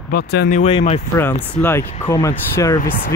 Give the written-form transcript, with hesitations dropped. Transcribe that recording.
But anyway, my friends, like, comment, share this